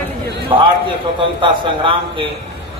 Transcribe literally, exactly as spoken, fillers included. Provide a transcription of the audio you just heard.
भारतीय स्वतंत्रता संग्राम के।